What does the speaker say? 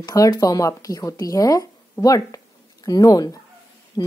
Third form आपकी होती है what? Known.